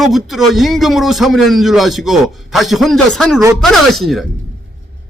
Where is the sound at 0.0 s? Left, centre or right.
Centre.